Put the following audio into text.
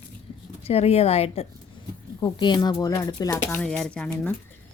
ചെറിയതായിട്ട് cook ചെയ്യുന്നത് പോലെ അടുപ്പിലാക്കാമെന്ന് വിചാരിച്ചാണ് ഇന്ന്.